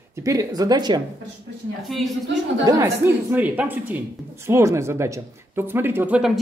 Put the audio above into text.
Теперь задача... Прошу прощения, а что, еще снизу? Да, снизу, смотри, там все тень. Сложная задача. Только смотрите, вот в этом